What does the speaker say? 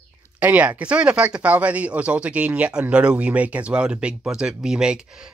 And yeah, considering the fact that Final Fantasy is also getting yet another remake as well, the Big Budget remake.